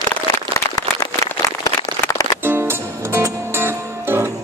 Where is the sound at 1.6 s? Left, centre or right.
Left.